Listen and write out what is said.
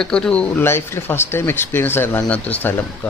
ഇതൊക്കെ ഒരു ലൈഫിൽ first time experience ആയിരുന്നു അങ്ങനത്തെ ഒരു സ്ഥലം.